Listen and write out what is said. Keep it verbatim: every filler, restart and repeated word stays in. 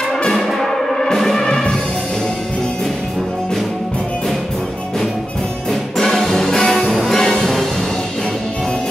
(no speech)